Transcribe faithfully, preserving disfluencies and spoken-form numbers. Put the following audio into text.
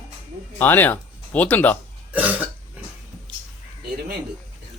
ആനയാ? പോത്തുണ്ടോ? എരുമയുണ്ട്.